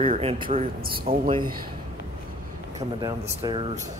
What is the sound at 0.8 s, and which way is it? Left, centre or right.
Speech, right.